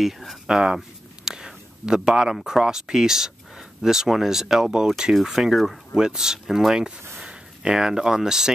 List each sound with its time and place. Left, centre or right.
0.0 s speech: centre